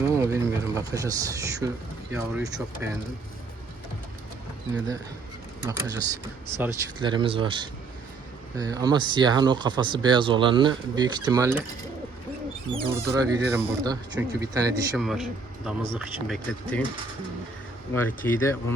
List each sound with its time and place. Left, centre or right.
0.2 s speech: centre
5.6 s speech: centre
12.7 s speech: centre
14.9 s speech: centre
18.3 s speech: centre